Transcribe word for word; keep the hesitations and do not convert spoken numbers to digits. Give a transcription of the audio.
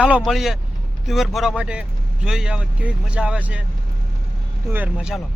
ચાલો મળીએ તુવેર ભરવા માટે, જોઈએ હવે કેવી મજા આવે છે તુવેરમાં. ચાલો.